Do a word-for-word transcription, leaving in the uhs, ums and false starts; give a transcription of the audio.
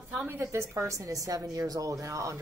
Tell me that this person is seven years old and I'll understand.